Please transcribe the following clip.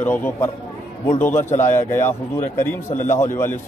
रोज़ों पर बुलडोज़र चलाया गया। हुजूर करीम सल्लल्लाहु अलैहि।